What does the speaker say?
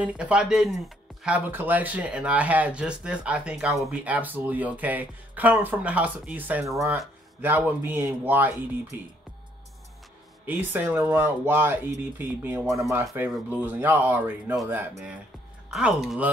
If I didn't have a collection and I had just this, I think I would be absolutely okay. Coming from the house of Yves Saint Laurent, that one being YEDP. Yves Saint Laurent YEDP being one of my favorite blues, and y'all already know that, man. I love